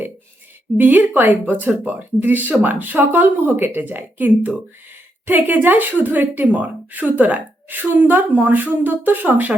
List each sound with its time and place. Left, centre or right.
0.8 s speech: right